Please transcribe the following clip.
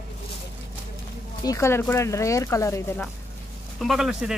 ಈ ಕಲರ್ ಕೂಡ rare colour ಇದೆಲ್ಲ. ತುಂಬಾ ಕಲರ್ಸ್ ಇದೆ.